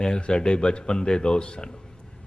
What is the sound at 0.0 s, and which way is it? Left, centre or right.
A man's voice, left.